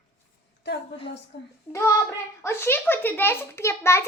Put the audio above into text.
Так, будь ласка. Добре, очікуйте 10-15.